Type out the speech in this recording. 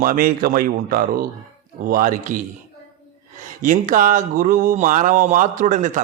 మమేకమై ఉంటారు వారికి ఇంకా గురువు మానవ మాత్రుడని.